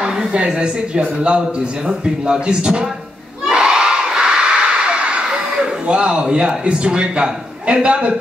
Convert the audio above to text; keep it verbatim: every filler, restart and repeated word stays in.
You guys, I said you are the loudest. You're not being loud. It's to Wow, yeah, it's to work hard. And the other